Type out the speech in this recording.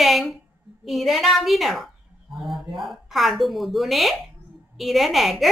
දැන් ඉර නගිනවා. කඳු මුදුනේ ඉර නැග.